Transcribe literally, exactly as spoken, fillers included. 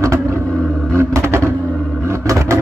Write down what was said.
(no speech)